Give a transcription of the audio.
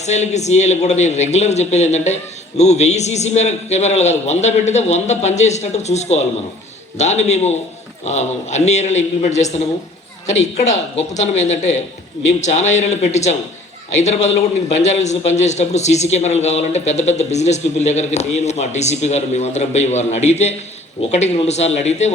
ఎస్ఐలకి సిఐలకు కూడా నేను రెగ్యులర్ చెప్పేది ఏంటంటే, నువ్వు 1000 సీసీ కెమెరాలు కాదు, 100 పెట్టితే 100 పనిచేసేటట్టు చూసుకోవాలి మనం. దాన్ని మేము అన్ని ఏరియాలో ఇంప్లిమెంట్ చేస్తున్నాము. కానీ ఇక్కడ గొప్పతనం ఏంటంటే మేము చాలా ఏరియాలో పెట్టించాము. హైదరాబాద్లో కూడా నేను బంజారాహిల్స్లో పనిచేసేటప్పుడు సీసీ కెమెరాలు కావాలంటే పెద్ద పెద్ద బిజినెస్ పీపుల్ దగ్గరికి నేను, మా డీసీపీ గారు, మేమందరం పోయి వారిని అడిగితే, ఒకటికి రెండు సార్లు అడిగితే.